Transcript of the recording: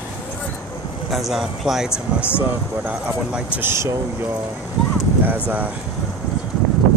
As I apply it to myself, but I would like to show y'all as I